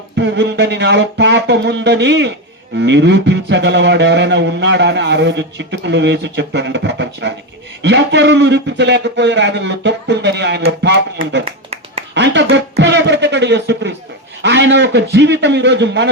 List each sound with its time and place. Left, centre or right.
0.2 s mantra: right